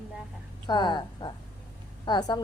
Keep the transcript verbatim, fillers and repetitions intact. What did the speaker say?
ได้ค่ะ ค่ะค่ะ ค่ะสำ